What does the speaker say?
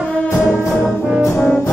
(no speech)